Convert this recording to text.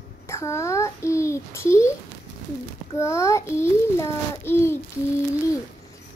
थ ई थी, ग ई ल ई गिली.